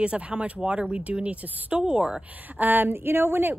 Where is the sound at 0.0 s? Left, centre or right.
Right.